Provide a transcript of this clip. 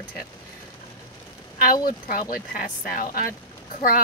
I would probably pass out. I'd cry.